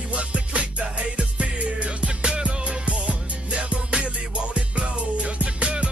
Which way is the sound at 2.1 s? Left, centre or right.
Right.